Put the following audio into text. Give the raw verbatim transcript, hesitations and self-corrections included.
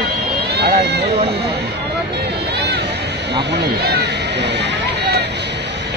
నా ఫోన్లో.